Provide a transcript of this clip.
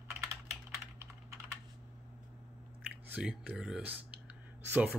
See, there it is. So for